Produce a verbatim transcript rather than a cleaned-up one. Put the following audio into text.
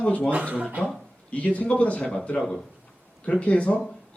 걸 좋아하는 저니까 이게 생각보다 잘 맞더라고요. 그렇게 해서.